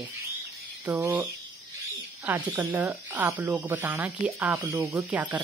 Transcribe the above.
तो आजकल आप लोग बताना कि आप लोग क्या कर।